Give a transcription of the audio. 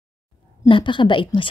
Napakabait mo.